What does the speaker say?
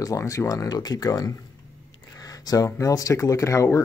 As long as you want, it'll keep going. So now let's take a look at how it works.